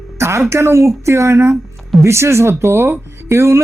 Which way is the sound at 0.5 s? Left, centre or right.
Right.